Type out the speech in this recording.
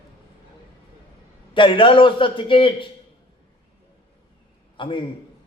त्या riddle was the ticket. आमी.